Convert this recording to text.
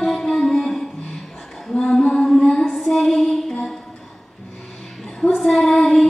れたね。わがままな性格がなおさら。